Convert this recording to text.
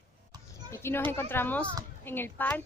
Aquí nos encontramos en el parque.